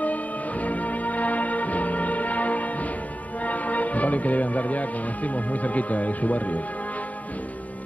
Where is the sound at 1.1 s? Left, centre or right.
Left.